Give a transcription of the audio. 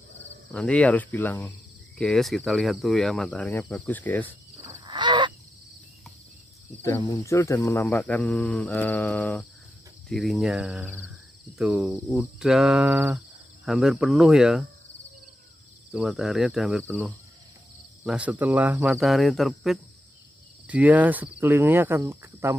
Nanti harus bilang, guys, kita lihat tuh ya, mataharinya bagus guys. Udah muncul dan menampakkan dirinya. Itu udah hampir penuh ya. Itu mataharinya udah hampir penuh. Nah, setelah matahari terbit, dia sekelilingnya akan tampak.